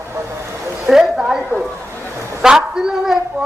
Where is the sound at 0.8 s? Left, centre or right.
Centre.